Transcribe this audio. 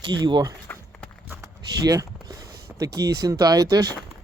Києво. Ще такі сінтаї теж.